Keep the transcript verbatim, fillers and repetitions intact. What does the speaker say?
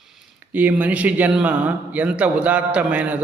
ఈ మనిషి జన్మ ఎంత ఉదాత్తమైనదో.